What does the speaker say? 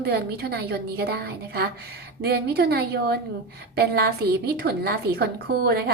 เดือนมิถุนายนนี้ก็ได้นะคะ เดือนมิถุนายนเป็นราศีมิถุนราศีคนคู่นะคะ